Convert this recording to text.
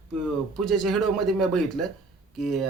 पूजेच्या व्हिडिओमध्ये मी बघितलं की.